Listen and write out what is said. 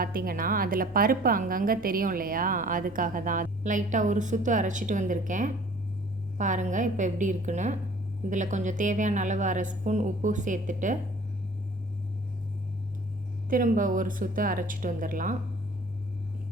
பார்த்திங்கன்னா அதில் பருப்பு அங்கங்கே தெரியும் இல்லையா, அதுக்காக தான் லைட்டாக ஒரு சுற்று அரைச்சிட்டு வந்திருக்கேன். பாருங்கள் இப்போ எப்படி இருக்குன்னு. இதில் கொஞ்சம் தேவையான அளவு அரை ஸ்பூன் உப்பு சேர்த்துட்டு திரும்ப ஒரு சுற்று அரைச்சிட்டு வந்துடலாம்.